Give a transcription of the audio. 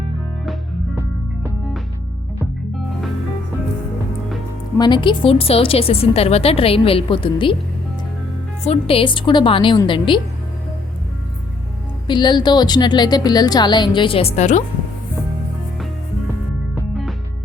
మనకి food serve చేసేసిన తర్వాత ట్రైన్ వెళ్ళిపోతుంది. ఫుడ్ టేస్ట్ కూడా బాగానే ఉందండి. పిల్లలతో వచ్చినట్లయితే పిల్లలు చాలా ఎంజాయ్ చేస్తారు.